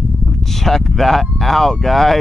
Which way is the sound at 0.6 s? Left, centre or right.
Centre.